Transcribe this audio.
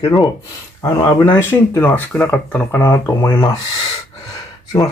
けど、危ないシーンっていうのは少なかったのかなと思います。すいません。